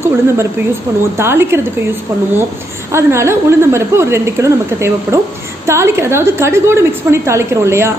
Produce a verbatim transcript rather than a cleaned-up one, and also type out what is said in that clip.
உளுந்தம்பருப்பு யூஸ் பண்ணுவோம், தாளிக்கிறதுக்கு யூஸ் பண்ணுவோம். அதனால உளுந்தம்பருப்பு ஒரு ரெண்டு கிலோ நமக்கு தேவைப்படும். தாளிக்க, அதாவது கடுகோடு மிக்ஸ் பண்ணி தாளிக்கிறோம் இல்லையா,